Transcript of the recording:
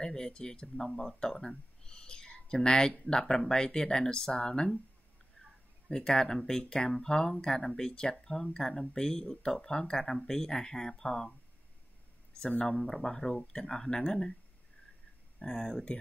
វាជាចំណុំបឧតុហ្នឹង។ ចំណែក18ទៀតដែលនៅសល់ហ្នឹង វាកើតអំពីកម្មផង កើតអំពីចិត្តផង កើតអំពីឧតុផង កើតអំពីអាហារផង សំណុំរបស់រូបទាំងអស់ហ្នឹងណា។ ឧទា